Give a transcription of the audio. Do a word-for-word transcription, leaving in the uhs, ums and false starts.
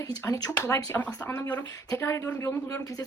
Hiç hani çok kolay bir şey ama asla anlamıyorum. Tekrar ediyorum, bir yolunu buluyorum. Kimseye.